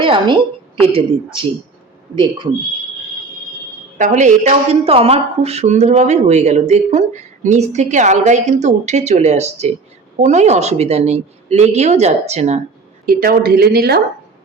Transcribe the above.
আমি কেটে দিচ্ছি। দেখুন, তাহলে এটাও কিন্তু আমার খুব সুন্দরভাবে হয়ে গেল। দেখুন, নিচ থেকে আলগাই কিন্তু উঠে চলে আসছে, কোনোই অসুবিধা নেই, লেগেও যাচ্ছে না। এটাও ঢেলে নিলাম।